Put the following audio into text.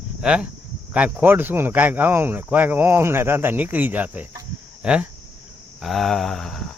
હે, કાંઈક ખોડશું ને કાંઈક આમ ને કાંઈક ઓમ ને ત્યાં નીકળી જશે. હે, હા.